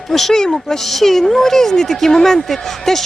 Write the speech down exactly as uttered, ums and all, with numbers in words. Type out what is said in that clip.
Шиємо плащі, ну, різні такі моменти. Те,